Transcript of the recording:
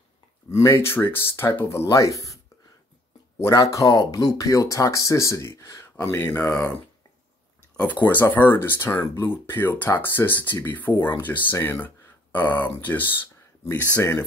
Matrix type of a life, what I call blue pill toxicity. I mean, of course, I've heard this term blue pill toxicity before. I'm just saying, just me saying it.